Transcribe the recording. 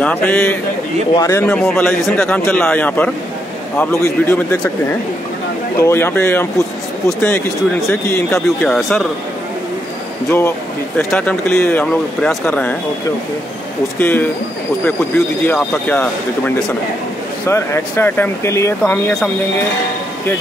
यहाँ पे ORN में मोबिलाइजेशन का काम चल रहा है। यहाँ पर आप लोग इस वीडियो में देख सकते हैं। तो यहाँ पे हम पूछते हैं एक स्टूडेंट से कि इनका व्यू क्या है। सर, जो एक्स्ट्रा अटेम्प्ट के लिए हम लोग प्रयास कर रहे हैं, ओके, उस पर कुछ व्यू दीजिए, आपका क्या रिकमेंडेशन है? Sir, extra attempt के लिए तो हम ये समझेंगे कि